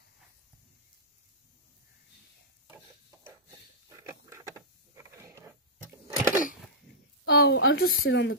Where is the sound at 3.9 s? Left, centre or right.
Centre.